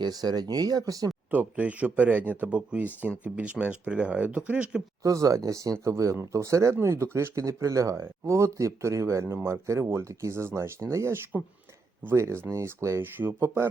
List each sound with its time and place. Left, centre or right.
0.0 s speech: right
1.3 s speech: centre
5.0 s speech: right